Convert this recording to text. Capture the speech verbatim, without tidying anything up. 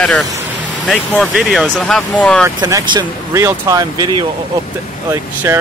Better, make more videos and have more connection, real-time video up, like sharing.